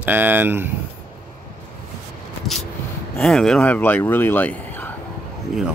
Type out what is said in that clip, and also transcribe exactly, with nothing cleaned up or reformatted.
And man, they don't have like really like, you know,